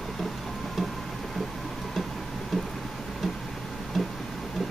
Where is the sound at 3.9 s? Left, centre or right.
Centre.